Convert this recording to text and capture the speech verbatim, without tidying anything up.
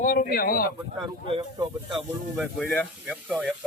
પચાસ રૂપિયા, એકસો પચાસ બોલવું ભાઈ કોઈને, એકસો.